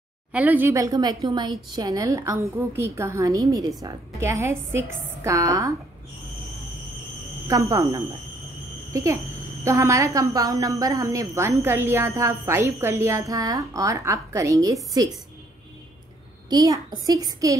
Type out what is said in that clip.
Hello ji, welcome back to my channel अंकों की कहानी मेरे साथ। क्या है 6 का कंपाउंड नंबर, ठीक है। तो हमारा कंपाउंड नंबर हमने 1 कर लिया था, 5 कर लिया था और अब करेंगे 6। कि 6 के